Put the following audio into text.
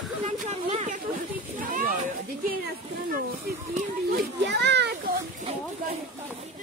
Jo, děti na stranu. Dělá.